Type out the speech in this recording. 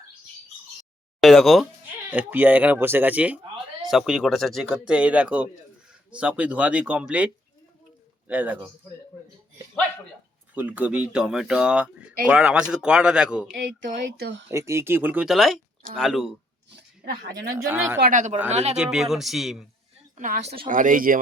এই দেখো, পিয়া এখানে বসে গেছে সবকিছু গোটা চাচি করতে। এই দেখো সবকিছু ধোয়া দিয়ে কমপ্লিট। এই দেখো ফুলকপি, টমেটো, কড়াটা আমার সাথে কড়াটা দেখো। এই তো, এই তো। এই কি ফুলকপি তলায় আলু, এটা হাজানোর জন্য কড়া তো বড়, নাহলে আর এদিকে বেগুন, শিম, না আসতো সব। আর এই যে।